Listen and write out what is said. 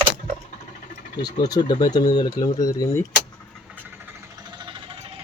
చూసుకోవచ్చు, 79,000 కిలోమీటర్ తిరిగింది.